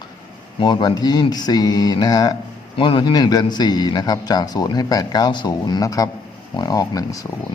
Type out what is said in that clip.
งวดวันที่ 4 นะฮะ งวดวันที่ 1 เดือน 4 นะครับ จาก0ให้ 890 นะครับ หวยออก 10